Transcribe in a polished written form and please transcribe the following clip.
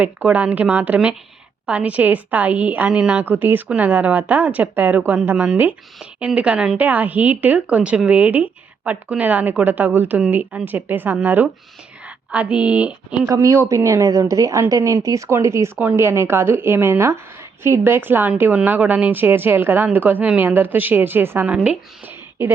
పెట్టుకోవడానికి మాత్రమే పని చేస్తాయి అని నాకు తీసుకున్న తర్వాత చెప్పారు కొంతమంది. ఎందుకనంటే ఆ హీట్ కొంచెం వేడి పట్టుకునేదానికి కూడా తగులుతుంది అని చెప్పేసి అన్నారు. అది ఇంకా మీ ఒపీనియన్ మీద ఉంటుంది. అంటే నేను తీసుకోండి తీసుకోండి అనే కాదు, ఏమైనా ఫీడ్బ్యాక్స్ లాంటివి ఉన్నా కూడా నేను షేర్ చేయాలి కదా, అందుకోసమే మీ అందరితో షేర్ చేశానండి. ఇది.